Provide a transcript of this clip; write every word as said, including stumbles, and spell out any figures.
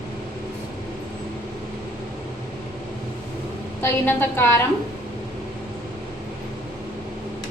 తగినంత కారం.